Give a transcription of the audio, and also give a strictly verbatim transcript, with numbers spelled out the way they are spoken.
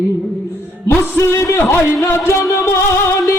মুসলিম হয় না জন্ম।